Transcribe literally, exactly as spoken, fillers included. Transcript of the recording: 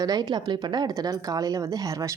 நைட்டில் அப்ளை பண்ணால் அடுத்த நாள் காலையில் வந்து ஹேர் வாஷ்.